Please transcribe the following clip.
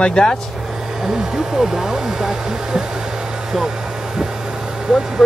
Like that. And these do fold down, these back seats here. So once you